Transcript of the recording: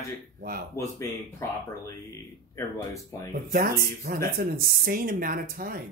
Wow. Was being properly, everybody was playing. But that's, Brian, that's an insane amount of time.